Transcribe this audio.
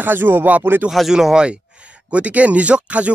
সাজু হ'ব, আপুনিতো সাজু নহয়। গতিকে নিজক সাজু।